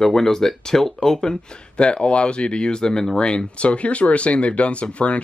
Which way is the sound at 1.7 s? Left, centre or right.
Left.